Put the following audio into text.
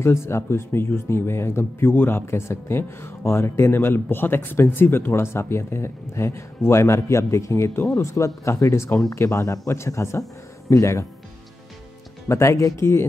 आपको इसमें यूज़ नहीं हुए हैं, एकदम प्योर आप कह सकते हैं। और 10 ml बहुत एक्सपेंसिव है थोड़ा सा, आप कहते हैं वो MRP आप देखेंगे तो, और उसके बाद काफ़ी डिस्काउंट के बाद आपको अच्छा खासा मिल जाएगा। बताया गया कि